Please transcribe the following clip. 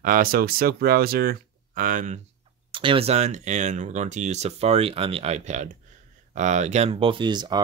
So Silk Browser on Amazon, and we're going to use Safari on the iPad. Again, both of these